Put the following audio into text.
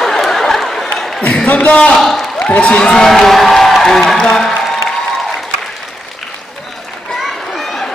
감사합니다. 다 같이 인사하고. 네, 감사합니다.